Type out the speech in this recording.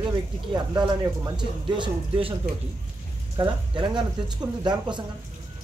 వ్యక్తికి అందాలనే ఒక మంచి ఉద్దేశంతో కదా తెలంగాణ తెచ్చుకుంది దానికోసం కదా.